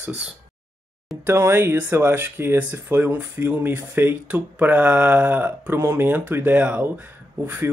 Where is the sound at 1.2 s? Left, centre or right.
Right.